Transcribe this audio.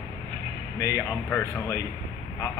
Me, I'm personally,